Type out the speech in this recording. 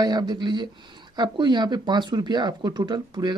आप देख लीजिए, आपको यहाँ पे 500 रुपया आपको टोटल पूरेगा।